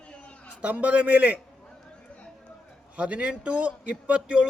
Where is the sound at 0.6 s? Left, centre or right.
Right.